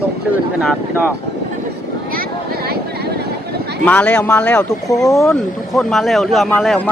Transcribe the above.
ຮົ່ມລື່ນຂະໜາดพี่น้อง มาแล้ว มาแล้วทุกคน ทุกคนมาแล้ว เรือมาแล้ว มา